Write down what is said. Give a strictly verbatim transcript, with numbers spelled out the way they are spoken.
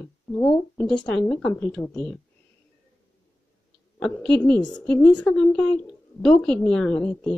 वो इंटेस्टाइन में कंप्लीट होती हैं। अब किडनीज, किडनीज का काम क्या है? दो किडनियाँ रहती हैं।